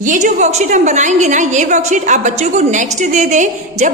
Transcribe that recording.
ये जो वर्कशीट हम बनाएंगे ना, ये वर्कशीट आप बच्चों को नेक्स्ट दे दें। जब